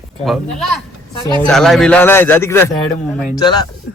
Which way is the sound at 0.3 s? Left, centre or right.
Centre.